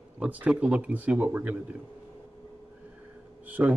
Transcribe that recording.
Let's take a look and see what we're going to do. So